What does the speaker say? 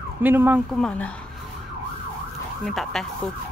Minumanku mana? Minta tehku.